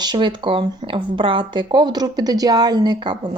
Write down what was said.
Швидко вбрати ковдру під одіяльник або